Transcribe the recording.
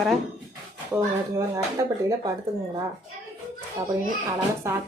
போங்க, இவங்க அட்டைப்பட்டியில் படுத்துக்குங்கடா அப்படின்னு அழகாக சாக்கு.